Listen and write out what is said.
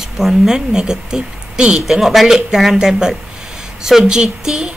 Eksponen negatif T. Tengok balik dalam table. So GT.